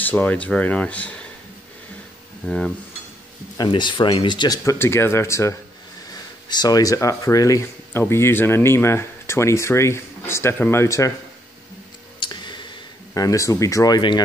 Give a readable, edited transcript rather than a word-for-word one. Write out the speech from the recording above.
Slides very nice. And this frame is just put together to size it up really. I'll be using a NEMA 23 stepper motor, and this will be driving a